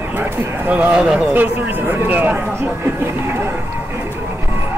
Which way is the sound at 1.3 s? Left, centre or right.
Right.